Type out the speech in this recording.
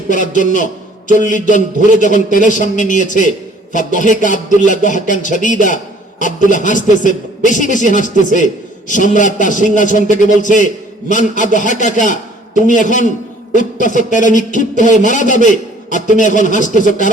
করার জন্য 40 জন ধরে যখন তেলের সামনে নিয়েছে, ফাদহেকা আব্দুল্লাহ দহাকান শাদীদা, আব্দুল্লাহ হাসতেছে, বেশি বেশি হাসতেছে। সম্রাট তার সিংহাসন থেকে বলছে, মান আদহাকাকা, তুমি এখন উত্তপ্ত তেলে নিক্ষিপ্ত হয়ে মারা যাবে, আর তুমি এখন হাসতেছো।